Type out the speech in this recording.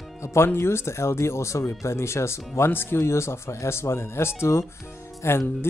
Upon use, the LD also replenishes one skill use of her S1 and S2, and